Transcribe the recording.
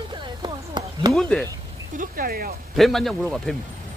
누군데? 구독자예요. 뱀 맞냐 물어봐, 뱀.